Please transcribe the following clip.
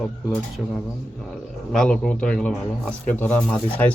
সবগুলোর চোখ আগুন। আর ভালো কবুতর এগুলো ভালো। আজকে ধরা মাদি সাইজ।